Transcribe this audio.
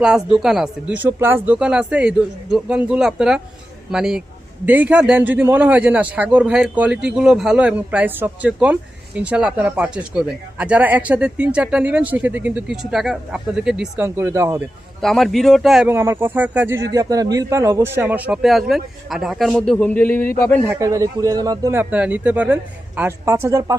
Plus দোকান আছে, 200 plus দোকান আছে। এই দোকানগুলো আপনারা মানে দেখা দেন, যদি মনে হয় যে না সাগর ভাইয়ের কোয়ালিটিগুলো ভালো এবং প্রাইস সবচেয়ে কম, ইনশাল্লাহ আপনারা পারচেস করবেন। আর যারা একসাথে 3-4টা নেবেন সেক্ষেত্রে কিন্তু কিছু টাকা আপনাদেরকে ডিসকাউন্ট করে দেওয়া হবে। তো আমার ভিডিওটা এবং আমার কথা কাজে যদি আপনারা মিল পান অবশ্যই আমার শপে আসবেন। আর ঢাকার মধ্যে হোম ডেলিভারি পাবেন, ঢাকার বাইরে কুরিয়ারের মাধ্যমে আপনারা নিতে পারবেন। আর 5500।